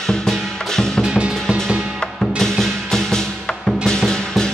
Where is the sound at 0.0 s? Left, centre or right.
Centre.